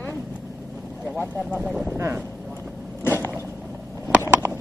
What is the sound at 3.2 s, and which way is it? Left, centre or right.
Vehicle, right.